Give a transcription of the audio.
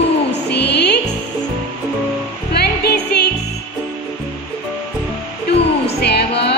2 6 26, 2 7.